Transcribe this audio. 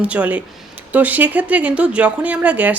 চলে। তো সেক্ষেত্রে কিন্তু যখনই আমরা গ্যাস